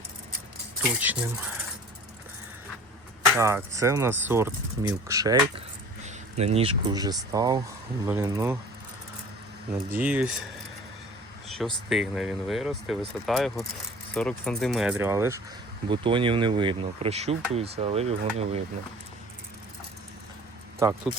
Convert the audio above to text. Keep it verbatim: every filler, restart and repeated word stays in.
Точним. Так, це у нас сорт Milkshake. На ніжку вже став. Блін, ну, надіюсь, що встигне він вирости. Висота його сорок сантиметрів, але ж бутонів не видно. Прощупується, але його не видно. Так, тут.